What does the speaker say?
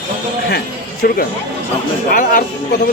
হ্যাঁ, শুরু করেন। আর কথা।